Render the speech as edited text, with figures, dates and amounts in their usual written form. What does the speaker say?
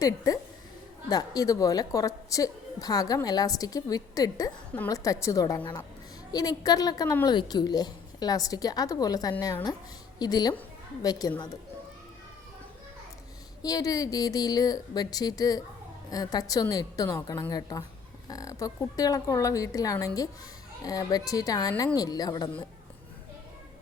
വിട്ടിട്ട് ഇതാ ഇതുപോലെ കുറച്ച് ഭാഗം എലാസ്റ്റിക് വിട്ടിട്ട് നമ്മൾ തച്ച് തുടങ്ങണം. ഈ നിക്കറിലൊക്കെ നമ്മൾ വെക്കൂലേ എലാസ്റ്റിക്, അതുപോലെ തന്നെയാണ് ഇതിലും വെക്കുന്നത്. ഈ ഒരു രീതിയിൽ ബെഡ്ഷീറ്റ് തച്ചൊന്ന് ഇട്ട് നോക്കണം കേട്ടോ. അപ്പോൾ കുട്ടികളൊക്കെ ഉള്ള വീട്ടിലാണെങ്കിൽ ബെഡ്ഷീറ്റ് അനങ്ങില്ല അവിടെ നിന്ന്.